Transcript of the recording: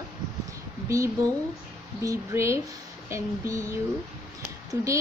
Be bold, be brave, and be you. Today